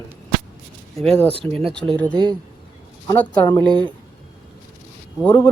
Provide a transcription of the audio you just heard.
வேதவசனம் என்ன சொல்கிறது? மனத்தாழ்மையிலே ஒருவர்.